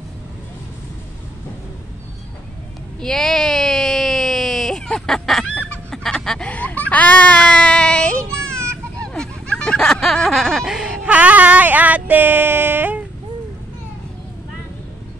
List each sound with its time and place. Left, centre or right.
3.0 s baby cry: centre
6.5 s baby cry: centre
9.0 s a sound: centre; by 13.0 s right